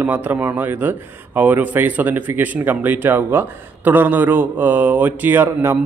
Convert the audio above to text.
മാത്രമാണ് ഇത് ആ ഒരു face authentication complete ആവുക. തുടർന്ന് ഒരു OTR number.